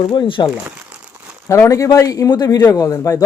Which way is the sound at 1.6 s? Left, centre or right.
Left.